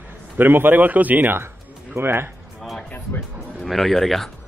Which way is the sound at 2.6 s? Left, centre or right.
Centre.